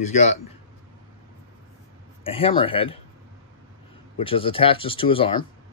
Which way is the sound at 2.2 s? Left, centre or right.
Centre.